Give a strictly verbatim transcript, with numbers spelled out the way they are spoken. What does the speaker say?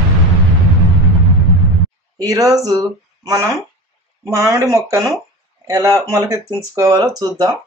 ఈరోజు మనం మామిడి మొక్కను ఎలా మొలకెత్తించుకోవాలో చూద్దాం.